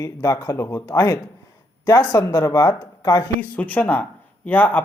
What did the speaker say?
दाखल होत आहेत. त्या संदर्भात काही सूचना या.